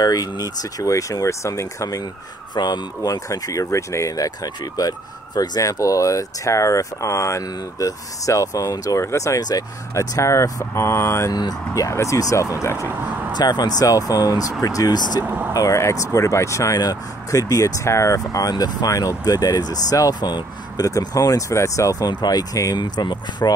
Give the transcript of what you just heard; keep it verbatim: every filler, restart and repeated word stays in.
Very neat situation where something coming from one country originating in that country. But for example, a tariff on the cell phones, or let's not even say a tariff on, yeah, let's use cell phones actually. Tariff on cell phones produced or exported by China could be a tariff on the final good that is a cell phone, but the components for that cell phone probably came from across.